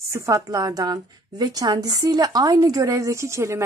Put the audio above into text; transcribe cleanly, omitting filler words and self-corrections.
Sıfatlardan ve kendisiyle aynı görevdeki kelime.